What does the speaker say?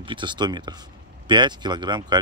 Теплица 100 метров. 5 килограмм.